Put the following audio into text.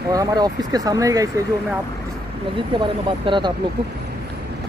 और हमारे ऑफिस के सामने ही गाइस ये जो मैं आप जिस मस्जिद के बारे में बात कर रहा था आप लोग को।